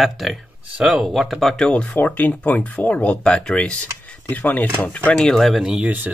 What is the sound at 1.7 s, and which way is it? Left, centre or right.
Speech, left.